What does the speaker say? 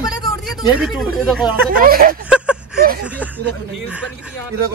ये भी टूट गई, देखो यहाँ से, ये देखो।